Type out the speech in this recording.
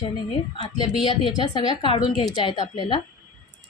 हे आतल्या बियात याच्या सगळ्या काढून घ्यायच्या आहेत आपल्याला.